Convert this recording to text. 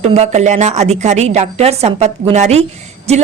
ಕುಟುಂಬ ಕಲ್ಯಾಣ ಅಧಿಕಾರಿ ಡಾಕ್ಟರ್ ಸಂಪತ್ ಗುನಾರಿ, ಜಿಲ್ಲಾ.